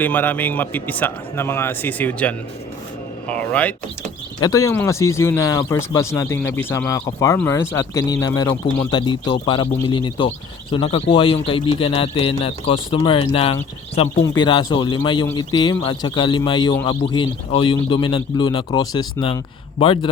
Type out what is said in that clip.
Maraming mapipisa na mga sisiw dyan. Alright. Ito yung mga sisiw na first batch nating napisa, mga ka-farmers, at kanina merong pumunta dito para bumili nito. So nakakuha yung kaibigan natin at customer ng 10 piraso, 5 yung itim at saka 5 yung abuhin o yung dominant blue na crosses ng barred.